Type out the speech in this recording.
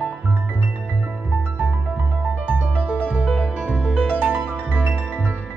(no speech)